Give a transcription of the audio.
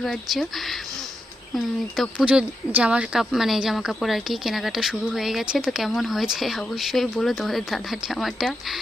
পারছো। তো পুজোর জামা কাপড় আর কি কেনাকাটা শুরু হয়ে গেছে। তো কেমন হয়েছে অবশ্যই বলো তোমাদের দাদার জামাটা।